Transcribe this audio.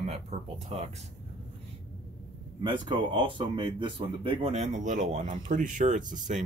That purple tux. Mezco also made this one, the big one and the little one. I'm pretty sure it's the same